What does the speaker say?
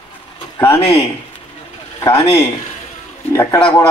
కానీ ఎక్కడా కూడా.